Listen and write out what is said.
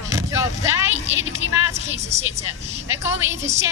Terwijl wij in de klimaatcrisis zitten. Wij komen in verzet.